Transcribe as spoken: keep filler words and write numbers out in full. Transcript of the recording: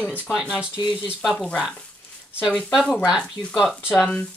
It's quite nice to use is bubble wrap. So with bubble wrap you've got um,